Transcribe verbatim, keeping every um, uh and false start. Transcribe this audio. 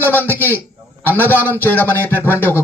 మందికి అన్నదానం చేయడం అనేటటువంటి ఒక.